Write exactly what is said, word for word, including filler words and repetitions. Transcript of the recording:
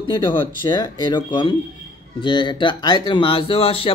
এটা হচ্ছে এরকম যে এটা আয়াতের মাঝেও আসে।